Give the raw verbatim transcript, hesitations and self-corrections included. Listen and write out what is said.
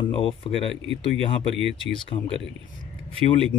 Of वगैरह, तो यहाँ पर ये चीज़ काम करेगी। फ्यूल।